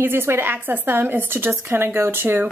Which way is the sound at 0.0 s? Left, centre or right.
Right.